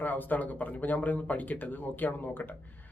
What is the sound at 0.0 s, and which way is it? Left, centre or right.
Speech, left.